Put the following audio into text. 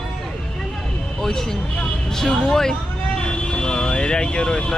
Очень живой. Реагирует на